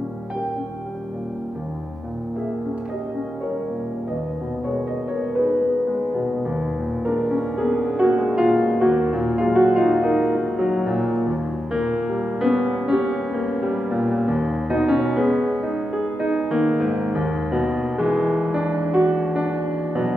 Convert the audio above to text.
(no speech)